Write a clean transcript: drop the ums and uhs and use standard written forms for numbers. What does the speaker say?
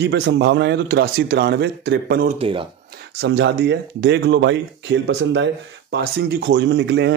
पे संभावना है तो 83, 93, 53 और 13 समझा दी है। देख लो भाई, खेल पसंद आए, पासिंग की खोज में निकले हैं।